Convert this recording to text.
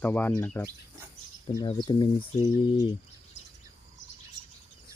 ตะวันนะครับ เป็นยาวิตามินซี